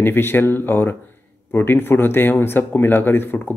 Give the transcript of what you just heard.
Beneficial और protein food होते हैं, उन सबको मिलाकर इस फूड को।